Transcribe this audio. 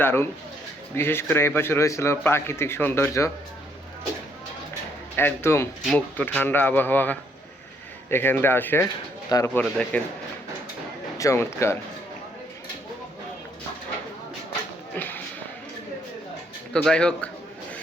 দারুণ। বিশেষ করে এই পাশে রয়েছিল প্রাকৃতিক সৌন্দর্য, একদম মুক্ত ঠান্ডা আবহাওয়া এখান দিয়ে আসে। তারপরে দেখেন চমৎকার। তো যাই হোক।